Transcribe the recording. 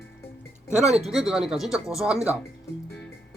계란이 두 개 들어가니까 진짜 고소합니다.